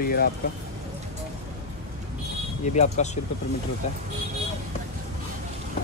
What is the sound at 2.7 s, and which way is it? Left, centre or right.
Speech, left.